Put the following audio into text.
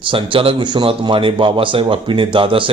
संचालक विश्वनाथ माने, बाबासाहेब अपिने, दादासाहेब.